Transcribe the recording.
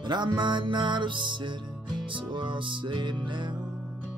But I might not have said it, so I'll say it now.